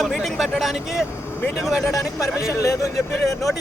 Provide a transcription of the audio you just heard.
Meeting పెట్టడానికి permission లేదు అని చెప్పి నోటీస్.